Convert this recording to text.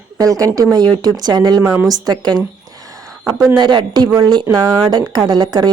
Welcome to my YouTube channel Mamoos Thekkan. അപ്പോൾ ഇന്നൊരു അടിപൊളി നാടൻ കടലക്കറി.